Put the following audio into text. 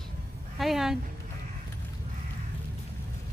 Hi, Han.